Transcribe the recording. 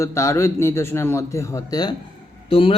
তারই নিদর্শনের মধ্যে হতে তোমরা।